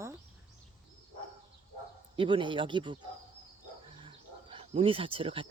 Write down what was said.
이번에 여기 부분 무늬사초를 갖다.